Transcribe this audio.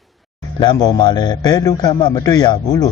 လမ်းပေါ်မှာလည်း ဘယ်လူခံမှ မတွေ့ရဘူးလို့။